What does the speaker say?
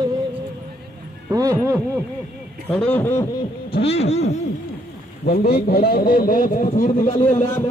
2 3 जल्दी खड़ा होके लेफ्ट स्पीड निकालिए, लेफ्ट।